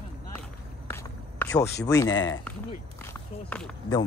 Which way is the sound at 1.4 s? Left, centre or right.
Centre.